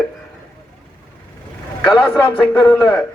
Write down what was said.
கலாஸ்ராம் சிங் தெருவில்.